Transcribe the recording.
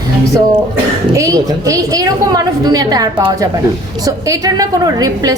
So এইরকম মানুষ দুনিয়াতে আর পাওয়া যাবে না। সো এটার না কোনো রিপ্লেস।